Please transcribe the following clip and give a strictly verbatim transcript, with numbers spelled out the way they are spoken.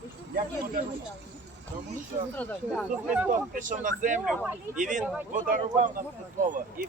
Як подарунок. Тому що Ісус Христос прийшов на землю, і Він подарував нам це слово. І